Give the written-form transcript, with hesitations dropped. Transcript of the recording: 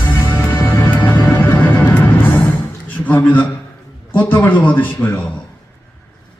축하합니다. 꽃다발도 받으시고요.